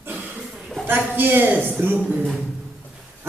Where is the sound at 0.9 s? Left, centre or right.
Right.